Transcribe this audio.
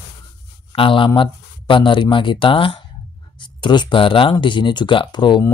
Alamat penerima kita, terus barang di sini juga promo.